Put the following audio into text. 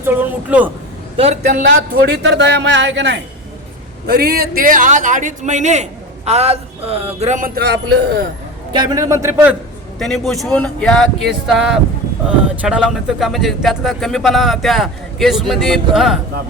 चळवळ उठलो तर त्यांना थोडी तर दयामय आहे का नाही? तरी ते आज 2.5 महिने आज गृहमंत्री आपलं कॅबिनेट मंत्रीपद त्यांनी भूषवून या केसचा छडा लावण्याचं का, म्हणजे त्यातला कमीपणा त्या केसमध्ये. हां.